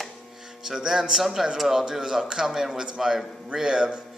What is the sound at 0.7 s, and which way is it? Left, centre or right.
Speech, centre.